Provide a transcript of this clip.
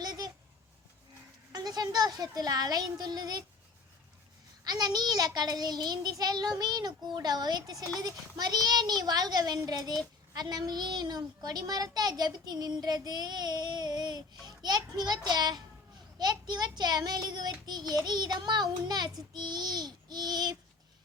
அந்த சந்தோஷத்தில் அலையும் துள்ளுது. அந்த நீல கடலில் நீந்தி செல்லும் மீனு கூட உயர்த்தி செல்லுது. மரியே நீ வாழ்க வென்றது. அந்த மீனும் கொடிமரத்தை ஜபித்து நின்றது. ஏத்தி வச்ச மெழுகு வத்தி எரியுதம்மா உன்னை சுத்தி.